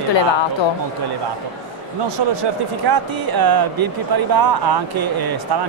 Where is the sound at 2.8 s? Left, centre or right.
Right.